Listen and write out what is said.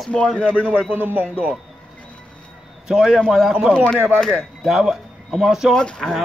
Small. You never bring nobody from the Mount though. So yeah, man, I come. I'm going ever again. That was, I'm a son and I